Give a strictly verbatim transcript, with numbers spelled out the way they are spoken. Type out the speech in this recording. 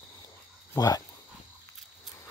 What?